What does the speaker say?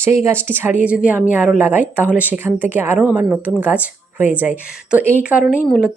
সেই গাছটি ছাড়িয়ে যদি আমি আরও লাগাই, তাহলে সেখান থেকে আরও আমার নতুন গাছ হয়ে যায়। তো এই কারণেই মূলত।